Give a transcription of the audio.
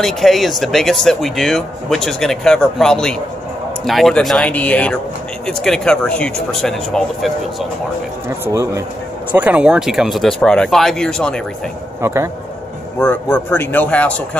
20K is the biggest that we do, which is going to cover probably more than 98, or it's going to cover a huge percentage of all the fifth wheels on the market. Absolutely. So what kind of warranty comes with this product? 5 years on everything. Okay. We're a pretty no-hassle company.